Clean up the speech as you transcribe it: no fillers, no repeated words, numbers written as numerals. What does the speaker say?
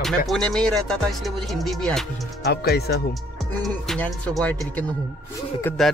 मैं पुणे में ही रहता था, इसलिए मुझे हिंदी भी आती है। आप कैसा हूँ? ഞാൻ സുഖമായിട്ടിരിക്കുന്നു. Look at that.